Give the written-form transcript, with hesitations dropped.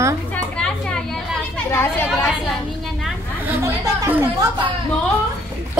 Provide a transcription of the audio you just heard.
Muchas gracias, Ayala. Gracias, gracias. La niña Nancy. No.